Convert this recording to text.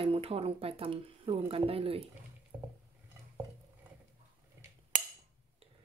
หมูทอดลงไปตำรวมกันได้เลย